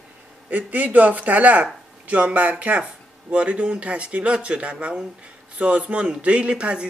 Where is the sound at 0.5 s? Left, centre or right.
Right.